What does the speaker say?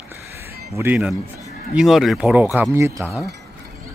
우리는 잉어를 보러 갑니다.